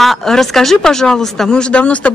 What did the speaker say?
А расскажи, пожалуйста, мы уже давно с тобой